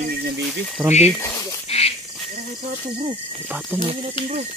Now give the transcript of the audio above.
Ng baby. Parang baby. Parang may pato, bro. May pato, bro. Natin, bro.